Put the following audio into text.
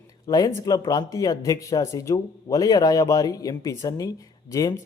Lions club ಪ್ರಾಂತೀಯ ಅಧ್ಯಕ್ಷ ಸಿಜು, ವಲಯ ರಾಯಭಾರಿ ಎಂಪಿ ಸನ್ನಿ ಜೇಮ್ಸ್.